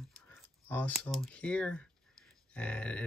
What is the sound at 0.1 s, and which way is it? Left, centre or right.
Speech, centre.